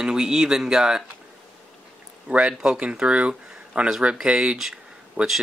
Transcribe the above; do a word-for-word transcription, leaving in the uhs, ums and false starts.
And we even got red poking through on his rib cage, which